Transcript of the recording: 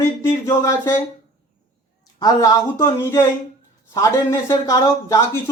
সমৃদ্ধির যোগ আছে। আর রাহু তো নিজেই সাডেননেসের কারক, যা কিছু।